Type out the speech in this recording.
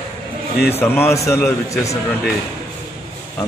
ఈ సమావేశంలో విచ్చేసినటువంటి